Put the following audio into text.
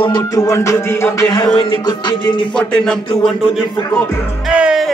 Mtu wa nduthi on the highway niko speedy, nifuate na mtu wa nduthi mfuko. Hey.